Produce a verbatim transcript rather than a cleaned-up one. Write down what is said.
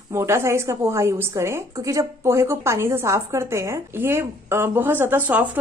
मोटा साइज का पोहा यूज करें, क्योंकि जब पोहे को पानी से साफ करते हैं ये बहुत ज्यादा सॉफ्ट।